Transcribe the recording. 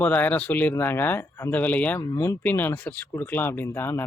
9,000 சொல்லியிருந்தாங்க. அந்த விலையை முன்பின் அனுசரித்து கொடுக்கலாம் அப்படின்னு தான்.